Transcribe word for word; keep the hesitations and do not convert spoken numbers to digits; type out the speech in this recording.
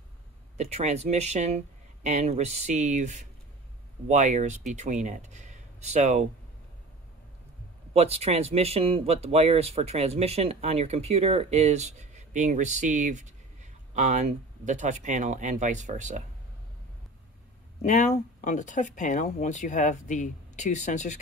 The transmission and receive wires between it. So what's transmission, what the wire is for transmission on your computer is being received on the touch panel and vice versa. Now on the touch panel, once you have the two sensors